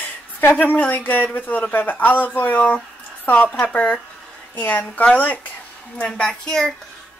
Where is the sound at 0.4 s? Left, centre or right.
Left.